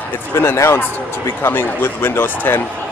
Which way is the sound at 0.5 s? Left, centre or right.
Left.